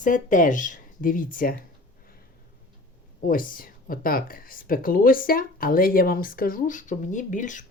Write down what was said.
Це теж, дивіться, ось отак спеклося, але я вам скажу, що мені більш